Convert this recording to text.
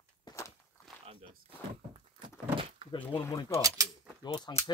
그러니까 요거는 보니까 요 상태.